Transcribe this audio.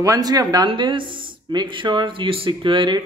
Once you have done this, make sure you secure it.